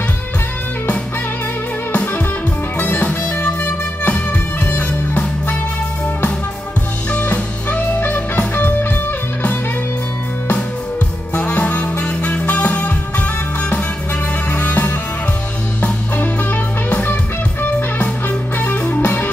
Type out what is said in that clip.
(no speech)